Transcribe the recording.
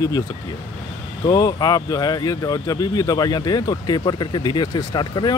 भी हो सकती है। तो आप जो है ये जब भी दवाइयाँ दें तो टेपर करके धीरे से स्टार्ट करें।